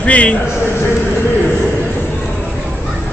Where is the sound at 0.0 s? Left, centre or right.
Left.